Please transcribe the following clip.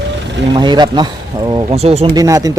Yung mahirap, no? O, kung susundin natin.